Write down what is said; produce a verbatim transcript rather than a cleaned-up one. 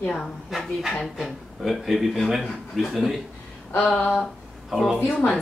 Yeah, heavy panting. Heavy pain when recently? Uh, for a How long? Few months.